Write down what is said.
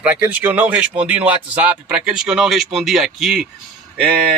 Para aqueles que eu não respondi no WhatsApp, para aqueles que eu não respondi aqui.